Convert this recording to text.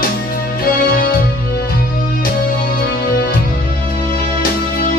(no speech)